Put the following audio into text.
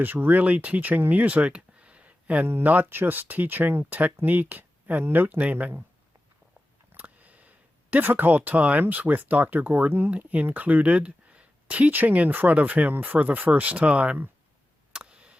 Really teaching music and not just teaching technique and note naming. Difficult times with Dr. Gordon included teaching in front of him for the first time.